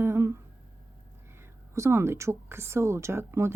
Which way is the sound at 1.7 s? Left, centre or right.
Right.